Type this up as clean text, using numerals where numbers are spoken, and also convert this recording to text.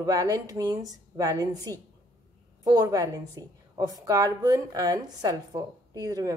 Valent means valency, 4 valency of carbon and sulfur. Please remember.